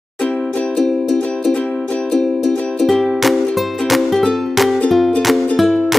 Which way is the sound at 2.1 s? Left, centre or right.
Centre.